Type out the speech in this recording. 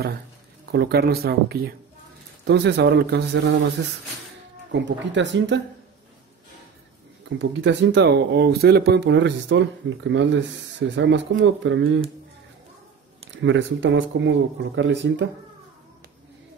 Para colocar nuestra boquilla. Entonces ahora lo que vamos a hacer nada más es con poquita cinta, o ustedes le pueden poner resistol, lo que más se les haga más cómodo, pero a mí me resulta más cómodo colocarle cinta.